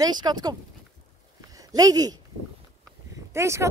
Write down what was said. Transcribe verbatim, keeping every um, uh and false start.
Deze kant, kom. Lady. Deze kant.